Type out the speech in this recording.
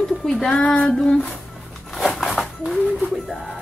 Muito cuidado. Muito cuidado.